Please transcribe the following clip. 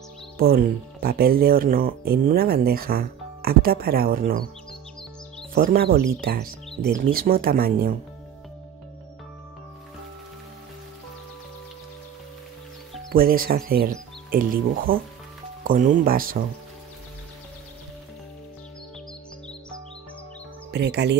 Pon papel de horno en una bandeja apta para horno. Forma bolitas del mismo tamaño. Puedes hacer el dibujo con un vaso. Precalienta.